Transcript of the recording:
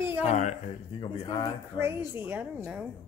All right, he gonna be high. Crazy. I don't know.